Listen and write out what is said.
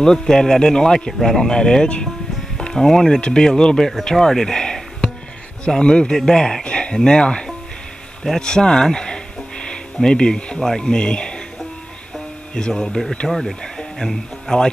Looked at it, I didn't like it right on that edge. I wanted it to be a little bit retarded, so I moved it back. And now that sign, maybe like me, is a little bit retarded. And I like